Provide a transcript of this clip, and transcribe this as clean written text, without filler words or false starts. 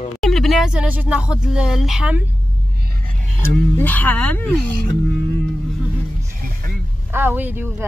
البنات، أنا جيت ناخذ اللحم. اللحم. Ah oui, il est ouvert.